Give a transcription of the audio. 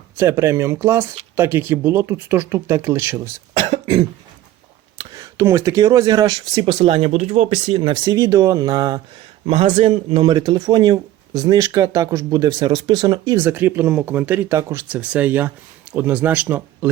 Це преміум клас, так як і було тут 100 штук, так і лишилось. Тому ось такий розіграш. Всі посилання будуть в описі на всі відео, на магазин, номери телефонів, знижка також буде все розписано. І в закріпленому коментарі також це все я однозначно.